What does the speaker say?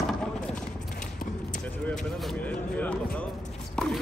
Ese güey apenas lo miré el video pasado.